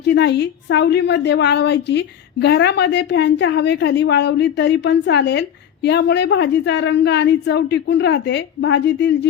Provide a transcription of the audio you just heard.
नाही, सावलीमध्ये वाळवायची. घरामध्ये फॅनच्या हवेखाली वाळवली तरी पण चालेल. यामुळे भाजीचा रंग आणि चव टिकून राहते. भाजीतील जी